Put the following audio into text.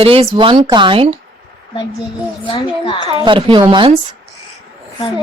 Is one kind But there is one kind for humans. For.